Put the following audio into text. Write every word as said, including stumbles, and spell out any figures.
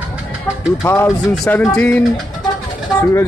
two thousand seventeen. Suraj.